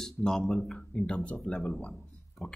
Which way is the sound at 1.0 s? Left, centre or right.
Centre.